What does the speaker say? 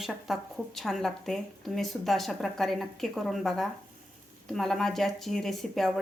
शकता, खूप छान लागते. तुम्ही सुद्धा अशा प्रकारे नक्की करून बघा. तुम्हाला माझी आजची ही रेसिपी आवडली.